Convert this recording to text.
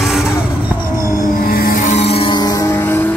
(no speech)